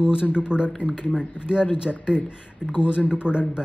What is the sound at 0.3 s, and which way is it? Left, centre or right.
Speech, right.